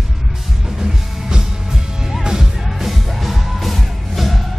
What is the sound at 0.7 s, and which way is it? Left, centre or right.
Music, centre.